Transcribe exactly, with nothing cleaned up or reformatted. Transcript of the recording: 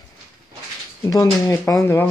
¿Dónde, para dónde vamos?